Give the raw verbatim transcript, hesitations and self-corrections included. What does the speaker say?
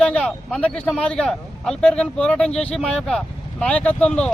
విధంగా మందకృష్ణ మాదిగ అల్పేర్గన్ పోరాటం చేసి మా యొక్క నాయకత్వంలో.